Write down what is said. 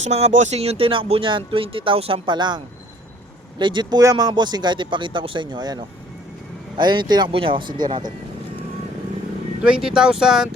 Mga bossing, yung tinakbo niyan, 20,000 pa lang. Legit po yan mga bossing, kahit ipakita ko sa inyo. Ayan o. Ayan yung tinakbo niya, oh. Sindihan natin. 20,000.